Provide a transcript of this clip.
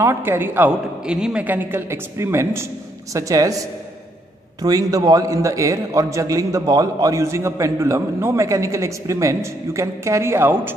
Not carry out any mechanical experiments such as throwing the ball in the air or juggling the ball or using a pendulum. No mechanical experiment you can carry out.